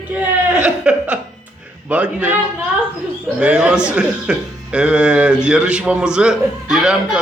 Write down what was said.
Bak İrem ne yapıyorsun? Meyve suyu. Evet, yarışmamızı İrem.